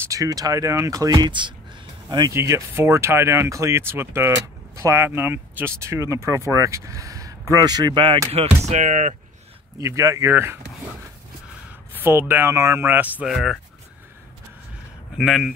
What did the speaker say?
Two tie-down cleats. I think you get four tie-down cleats with the Platinum, just two in the Pro 4X. Grocery bag hooks there. You've got your fold down armrest there. And then